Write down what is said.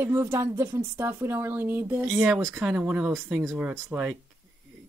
They've moved on to different stuff. We don't really need this. Yeah, it was kind of one of those things where it's like,